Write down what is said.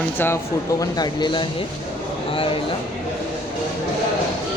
आमचा फोटो पण काढलेला आहे हा याला.